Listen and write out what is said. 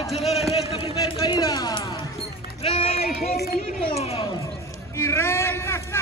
Vencedores de esta primera caída, Rey Junior y Rey.